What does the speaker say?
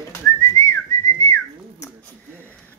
Through here to get it.